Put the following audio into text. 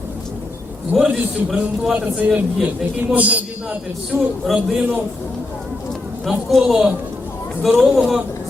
З гордістю презентувати цей об'єкт, який може об'єднати всю родину навколо здорового.